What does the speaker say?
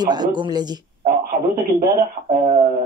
بقى الجملة دي؟ حضرتك امبارح.